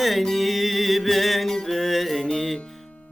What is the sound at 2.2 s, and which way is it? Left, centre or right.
Music, centre.